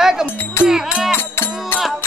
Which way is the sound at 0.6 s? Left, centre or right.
Left.